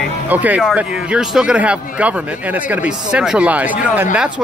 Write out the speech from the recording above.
Okay, but you're still going to have government, and it's going to be centralized, and that's what.